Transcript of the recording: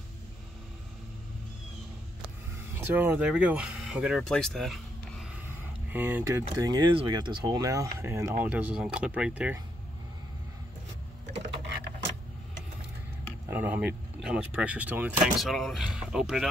So there we go. We got to replace that. And good thing is we got this hole now, and all it does is unclip right there. I don't know how much pressure is still in the tank, so I don't want to open it up.